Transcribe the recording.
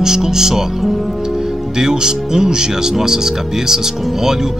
Nos consolam. Deus unge as nossas cabeças com óleo.